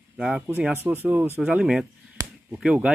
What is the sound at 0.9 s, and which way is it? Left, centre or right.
Speech, right.